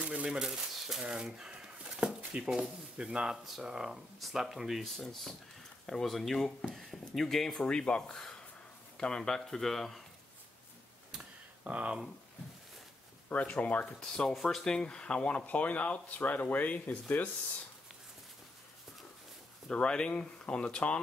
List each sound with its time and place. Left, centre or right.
0.0 s speech: centre
11.6 s speech: right
13.3 s speech: left
13.9 s speech: centre
19.7 s speech: centre